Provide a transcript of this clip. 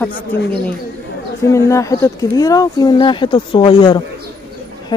ب60 جنيه. في منها حتت كبيرة وفي منها حتت صغيرة.